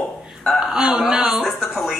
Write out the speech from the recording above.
Oh no. Is this the police?